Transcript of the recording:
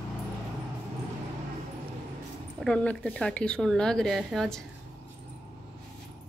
रौनक तो ठाठी सोण लाग रहा है आज।